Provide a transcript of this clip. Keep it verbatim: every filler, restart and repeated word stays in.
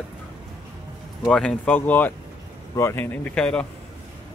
Right hand fog light, right hand indicator.